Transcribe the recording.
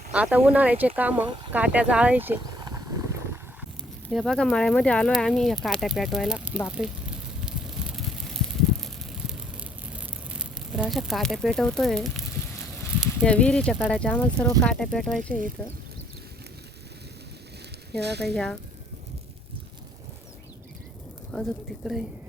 आता उन्हाळ्याचे कामं, काट्या जाळायचे. हे बघा, मळ्यामध्ये आलोय आम्ही या काट्या पेटवायला. बापरे, तर अशा काट्या पेटवतोय या विहिरीच्या कडाच्या. आम्हाला सर्व काट्या पेटवायच्या इथं. हे बघा, ह्या अजून तिकडे.